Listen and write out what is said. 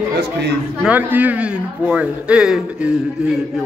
That's crazy. Not even, boy. Eh, eh, eh, eh.